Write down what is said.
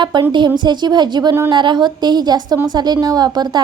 आपण ढेमस्याची भाजी बनवणार आहोत, तेही जास्त मसाले न वापरता.